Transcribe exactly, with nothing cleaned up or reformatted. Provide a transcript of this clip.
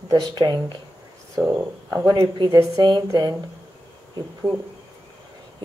the string. So I'm going to repeat the same thing. You put.